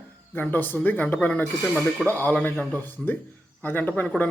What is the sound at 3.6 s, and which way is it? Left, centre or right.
Speech, left.